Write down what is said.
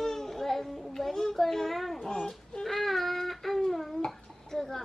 왜 거랑 어. 아, 그거.